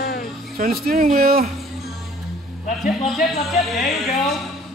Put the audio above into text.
Turn the steering wheel. Left hip, left hip, left hip. There you go.